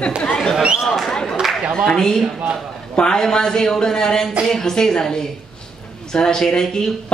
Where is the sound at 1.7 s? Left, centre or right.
Centre.